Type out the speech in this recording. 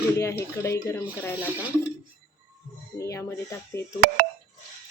दिलेली आहे कढई गरम करायला आता आणि यामध्ये टाकते तूप.